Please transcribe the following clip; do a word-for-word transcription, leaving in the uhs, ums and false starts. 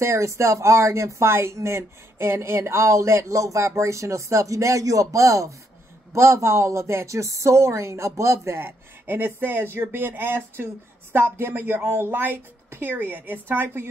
Stuff, arguing, fighting, and, and, and all that low vibrational stuff. You now you're above, above all of that. You're soaring above that. And it says you're being asked to stop dimming your own light, period. It's time for you.